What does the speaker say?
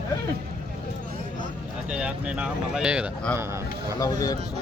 కదా. మళ్ళా ఉదయం.